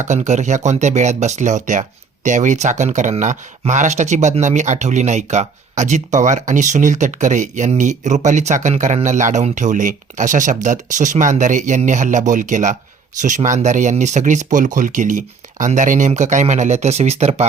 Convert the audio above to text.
चाकणकर ह्या कोणत्या बेळ्यात बसल्या होत्या? त्यावेळी चाकणकरांना महाराष्ट्राची बदनामी आठवली नाही का? अजित पवार आणि सुनील तटकरे यांनी रुपाली चाकणकरांना लाडावून ठेवले, अशा शब्दात सुषमा अंधारे यांनी हल्लाबोल केला. सुषमा अंधारे यांनी सगळीच पोलखोल केली. अंधारे नेमकं काय म्हणाल्या तर सविस्तर पहा.